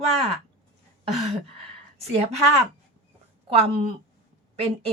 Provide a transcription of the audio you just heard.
ว่า เสียภาพ ความ เป็นเ